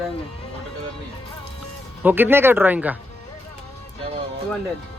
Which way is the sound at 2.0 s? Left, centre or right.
Centre.